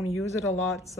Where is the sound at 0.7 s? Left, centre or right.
Centre.